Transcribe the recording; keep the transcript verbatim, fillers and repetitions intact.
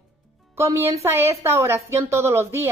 Comienza esta oración todos los días.